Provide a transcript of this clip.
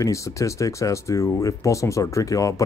Any statistics as to if Muslims are drinking alcohol, but